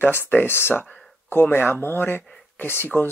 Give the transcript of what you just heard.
Stessa come amore che si